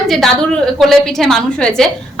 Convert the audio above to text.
যে দাদুর কোলে পিঠে মানুষ হয়েছে।